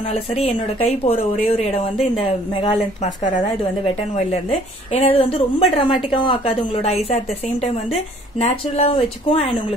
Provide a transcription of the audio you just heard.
சரி, என்னோட கை போற ஒரே ஒரு இடம் வந்து இந்த mega length mascara தான். இது வந்து வெட் அண்ட் வைல்ட்ல இருந்து. ஏன்னா இது வந்து ரொம்ப டிராமாட்டிக்காவும் ஆக்காது உங்களோட ice, at the same time வந்து நேச்சுரலாவும் வச்சுக்கும். அண்ட் உங்களுக்கு.